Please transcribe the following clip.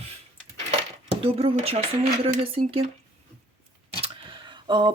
Доброго часу, мої дорогесенькі.